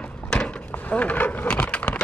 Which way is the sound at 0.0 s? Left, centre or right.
Centre.